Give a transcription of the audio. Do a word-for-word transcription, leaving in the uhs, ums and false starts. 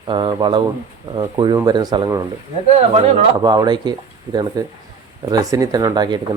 വളവും കുഴിവും വരുന്ന സ്ഥലങ്ങളുണ്ട്. അപ്പോൾ അവിടേക്ക് ഇത് കണക്ക് റെസിനിൽ തന്നെ ഉണ്ടാക്കിയെടുക്കുന്ന.